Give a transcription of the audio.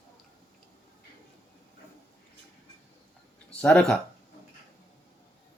सारं खा.